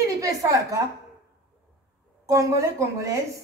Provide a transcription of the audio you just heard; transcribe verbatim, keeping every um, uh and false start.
Nini mpe esalaka Congolais, Congolaise?